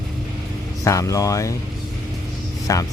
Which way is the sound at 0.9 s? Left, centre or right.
Centre.